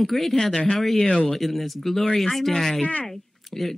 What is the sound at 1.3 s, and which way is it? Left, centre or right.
Speech, centre.